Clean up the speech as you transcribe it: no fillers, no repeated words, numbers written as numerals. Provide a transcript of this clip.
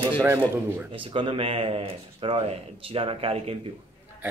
Moto 3 e Moto 2. E secondo me però ci dà una carica in più.